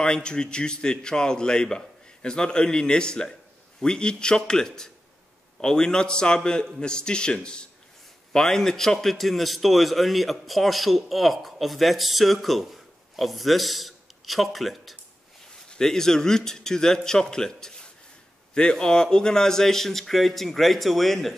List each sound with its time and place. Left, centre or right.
0.0 s a man's voice: centre